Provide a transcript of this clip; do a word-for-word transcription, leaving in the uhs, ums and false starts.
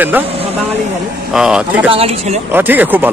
না? বাঙালি জানি। ঠিক আছে। বাঙালি ছেলে। ঠিক আছে, খুব ভালো।